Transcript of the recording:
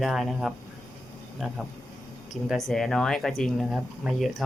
ได้นะครับ กินกระแสน้อยก็จริงนะครับ ไม่เยอะเท่า